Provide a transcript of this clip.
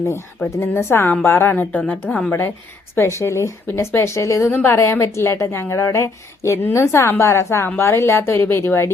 അപ്പോഴത്തേന് ഇന്ന് സാമ്പാറാണ് കേട്ടോ. എന്നിട്ട് നമ്മുടെ സ്പെഷ്യൽ, പിന്നെ സ്പെഷ്യൽ ഇതൊന്നും പറയാൻ പറ്റില്ല കേട്ടോ. ഞങ്ങളുടെ അവിടെ എന്നും സാമ്പാറാണ്, സാമ്പാറില്ലാത്തൊരു പരിപാടി.